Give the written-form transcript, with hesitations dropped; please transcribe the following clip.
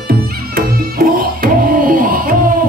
Oh.